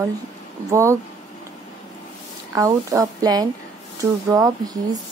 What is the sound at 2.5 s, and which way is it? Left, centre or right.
A woman's voice, centre.